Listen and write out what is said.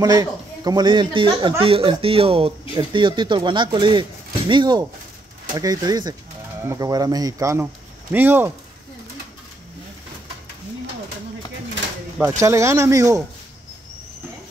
Como le dije el tío Tito el guanaco, le dije, mijo, ¿a qué te dice? Como que fuera mexicano. Mijo. Va, échale ganas, mijo.